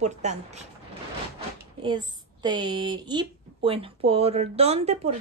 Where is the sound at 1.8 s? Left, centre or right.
Centre.